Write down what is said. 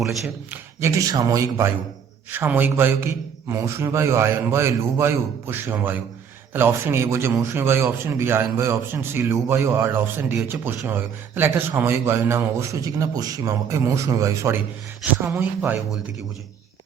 বলেছে যে একটি সাময়িক বায়ু, সাময়িক বায়ু কি? মৌসুমী বায়ু, আয়ন বায়ু, লু বায়ু, পশ্চিমা বায়ু। তাহলে অপশন এ বলছে মৌসুমী বায়ু, option B ion বায়ু, অপশন সি লু বায়ু, আর অপশন ডি হচ্ছে পশ্চিমা বায়ু। তাহলে একটা সাময়িক বায়ুর নাম অবশ্যই হচ্ছে কিনা পশ্চিমা, এই মৌসুমী বায়ু, সরি। সাময়িক বায়ু বলতে কি বোঝে?